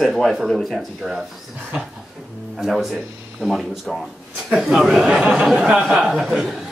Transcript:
Said wife a really fancy dress. And that was it. The money was gone. Oh, really?